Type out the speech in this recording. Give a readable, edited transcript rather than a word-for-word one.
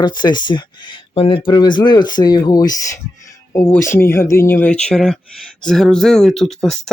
Процесі. Вони привезли оце його ось о 8 годині вечора. Згрузили тут, поставили.